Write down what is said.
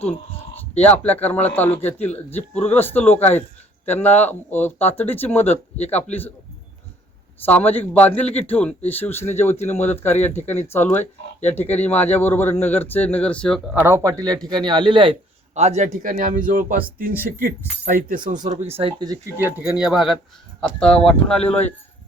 या आपल्या करमाळा तालुक्यातील जे पूरग्रस्त लोक आहेत त्यांना तातडीची मदत, एक आपली सामाजिक बांधिलकी ठेवून हे शिवसेनेच्या वतीने मदत कार्य या ठिकाणी चालू आहे. या ठिकाणी माझ्याबरोबर नगरचे नगरसेवक आढाव पाटील या ठिकाणी आलेले आहेत. आज या ठिकाणी आम्ही जवळपास 300 किट साहित्य, संसारोपयोगी साहित्याचे किट या ठिकाणी या भागात आत्ता वाटून आलेलो आहे.